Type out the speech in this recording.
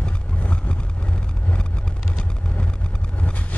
(no speech)